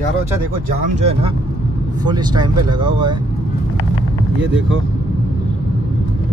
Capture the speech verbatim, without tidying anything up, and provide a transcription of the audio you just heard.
यार अच्छा देखो जाम जो है ना फुल इस टाइम पे लगा हुआ है, ये देखो।